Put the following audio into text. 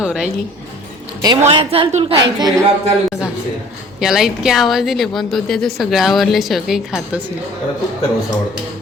राहिली. हे मोया, चाल, तुला खायचं आहे ना? बघा. याला इतके आवाज दिले, पण तो त्याचं सगळं आवरल्याशिवाय काही खातच नाही. त्याला खूप खरवस आवडतो.